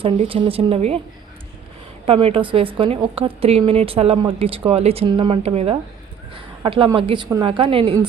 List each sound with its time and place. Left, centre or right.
0.0 s a woman's voice: right
2.0 s a woman's voice: right